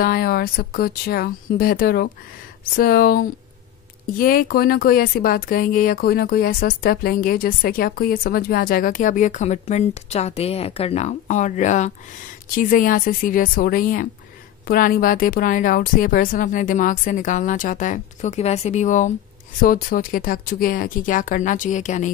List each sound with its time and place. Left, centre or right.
0.0 s speech: left